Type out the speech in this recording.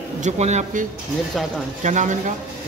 जो कौन है आपके? मेरे चाचा हैं। क्या नाम है इनका?